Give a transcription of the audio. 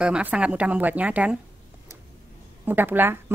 Maaf, sangat mudah membuatnya dan mudah pula.